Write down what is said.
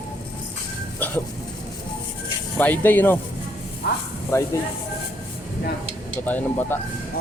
Friday, you know? Ha? Friday. Ito tayo ng bata.